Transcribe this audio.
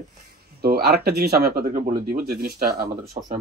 তো আরেকটা জিনিস আমি আপনাদেরকে বলে দিব, যে জিনিসটা আমাদের সবসময়।